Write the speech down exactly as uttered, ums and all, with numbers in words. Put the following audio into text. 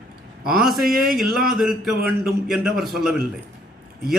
ஆசையே இல்லாதிருக்க வேண்டும் என்று அவர் சொல்லவில்லை.